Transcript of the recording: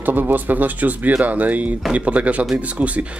To by było z pewnością zbierane i nie podlega żadnej dyskusji.